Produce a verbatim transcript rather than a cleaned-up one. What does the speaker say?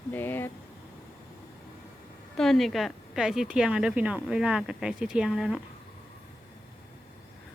แดด ตอนนี้ก็ใกล้สิเที่ยงแล้วเด้อพี่น้อง เวลาก็ใกล้สิเที่ยงแล้วเนาะ